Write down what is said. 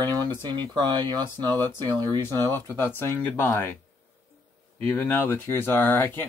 Anyone to see me cry, you must know that's the only reason I left without saying goodbye. Even now the tears are, I can't.